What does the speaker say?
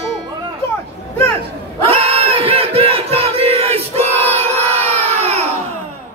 1, 2, 3! Arrebenta minha escola!